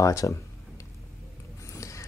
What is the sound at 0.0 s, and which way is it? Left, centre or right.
Speech, left.